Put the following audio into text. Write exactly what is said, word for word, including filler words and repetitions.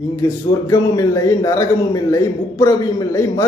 இங்கு சொர்க்கமும் இல்லை, நரகமும் இல்லை, முப்பிறவியும் இல்லை.